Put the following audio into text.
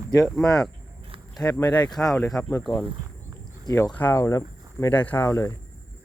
เยอะมาก แทบไม่ได้ข้าวเลยครับ เมื่อก่อน เกี่ยวข้าวแล้วไม่ได้ข้าวเลย